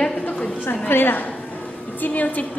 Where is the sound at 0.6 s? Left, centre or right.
Left.